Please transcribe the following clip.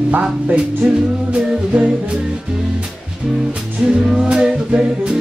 My baby, too little baby, too little baby.